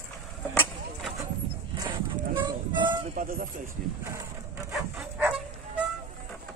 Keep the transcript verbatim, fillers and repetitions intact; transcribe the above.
Ale to wypada za wcześnie.